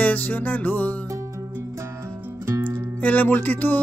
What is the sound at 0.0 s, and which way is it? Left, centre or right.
Music, left.